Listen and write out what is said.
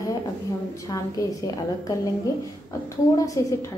है। अभी हम छान के इसे अलग कर लेंगे और थोड़ा सा इसे ठंडा।